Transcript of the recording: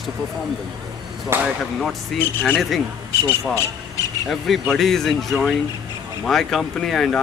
To perform them. So I have not seen anything so far. Everybody is enjoying my company and.